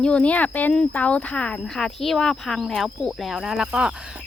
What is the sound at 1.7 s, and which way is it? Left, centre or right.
Speech, centre.